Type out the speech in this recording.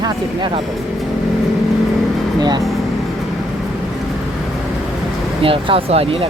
50เนี่ยครับผม เนี่ย เข้าซอยนี้แหละ